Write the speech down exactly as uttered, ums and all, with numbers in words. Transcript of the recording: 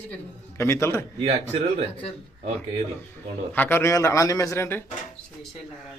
ಕಮ್ಮಿ ಇತ್ತಲ್ರಿ? ಈಗ ಹಾಕ್ಸಿರಲ್ರಿ? ಓಕೆ, ಇರ್ಲಿ, ತೊಗೊಂಡು. ಹಾಕೋರು ನೀವೆಲ್ಲ. ಅಣ್ಣ, ನಿಮ್ಮ ಹೆಸ್ರೇನು ರೀ? ಶ್ರೀಶೈಲ್.